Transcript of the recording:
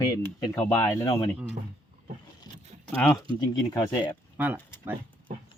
เป็นข้าวบายแล้วเนาะมื้อนี้ เอามันจึงกินข้าวแซ่บ มาละไป